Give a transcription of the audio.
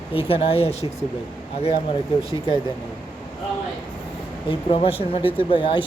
এইখানে আইয়া শিখছি ভাই, আগে আমার কেউ শিখাই দেয় নাই। এই প্রবাসের মাটিতে ভাই।